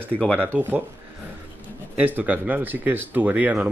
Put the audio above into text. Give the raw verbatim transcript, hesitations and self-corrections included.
Plástico baratujo. Esto que al final sí que es tubería normal.